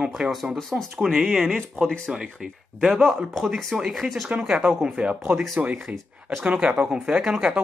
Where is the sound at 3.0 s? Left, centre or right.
Centre.